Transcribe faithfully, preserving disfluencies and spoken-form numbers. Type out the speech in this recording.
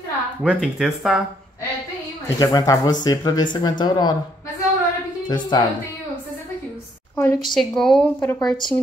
Ué, tem que testar. É, tem, mas... Tem que aguentar você pra ver se aguenta a Aurora. Mas a Aurora é pequenininha, Testada. Eu tenho sessenta quilos. Olha o que chegou para o quartinho.